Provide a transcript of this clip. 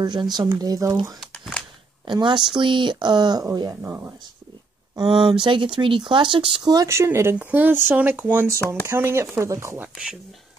Version someday, though. And lastly, oh yeah, not lastly. Sega 3D Classics Collection. It includes Sonic 1, so I'm counting it for the collection.